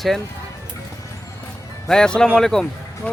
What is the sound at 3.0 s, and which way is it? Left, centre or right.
Speech, centre.